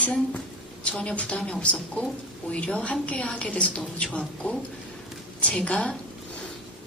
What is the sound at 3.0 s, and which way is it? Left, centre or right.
A woman's voice, left.